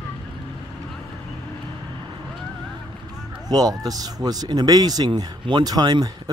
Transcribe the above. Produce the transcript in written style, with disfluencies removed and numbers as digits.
Well, this was an amazing one-time